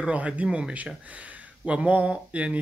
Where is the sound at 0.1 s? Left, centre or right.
Right.